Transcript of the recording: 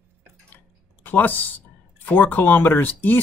Plus 4 kilometers east.